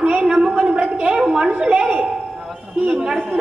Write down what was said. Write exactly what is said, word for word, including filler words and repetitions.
నేను నమ్ముకొని బ్రతికే మనుషులేరి. ఈ నడుస్తున్న.